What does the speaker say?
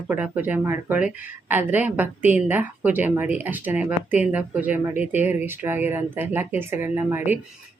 ಕೂಡ ಪೂಜೆ ಮಾಡ್ಕೊಳ್ಳಿ. ಆದರೆ ಭಕ್ತಿಯಿಂದ ಪೂಜೆ ಮಾಡಿ ಅಷ್ಟೇ. ಭಕ್ತಿಯಿಂದ ಪೂಜೆ ಮಾಡಿ, ದೇವ್ರಿಗೆ ಇಷ್ಟವಾಗಿರೋಂಥ ಎಲ್ಲ ಕೆಲಸಗಳನ್ನ ಮಾಡಿ.